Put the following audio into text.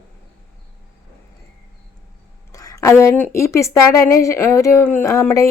അതുപോലെ ഈ പിസ്തയുടെ തന്നെ ഒരു നമ്മുടെ